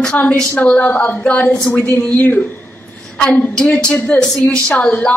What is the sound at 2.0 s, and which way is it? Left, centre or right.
A woman's voice, left.